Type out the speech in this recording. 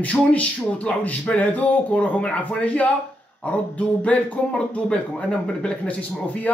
تمشونش وطلعوا للجبال هذوك وروحوا من عفوا جهة. ردوا بالكم، ردوا بالكم. أنا بالك الناس يسمعوا فيا.